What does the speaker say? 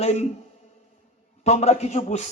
তোমরা কিছু বুঝতে।